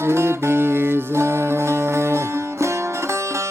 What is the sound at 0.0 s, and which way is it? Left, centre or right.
Music, right.